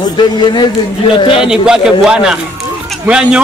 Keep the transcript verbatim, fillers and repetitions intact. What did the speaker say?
Mutengeneze njia. Leteni kwake Bwana. Mwanyo.